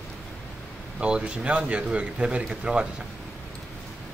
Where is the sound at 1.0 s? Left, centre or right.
Centre.